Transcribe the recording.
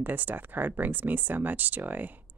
This death card brings me so much joy.